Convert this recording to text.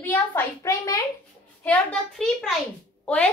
Be a 5 prime end. Here the 3 prime OH.